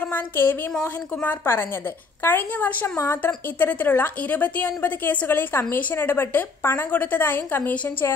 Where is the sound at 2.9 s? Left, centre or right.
Left.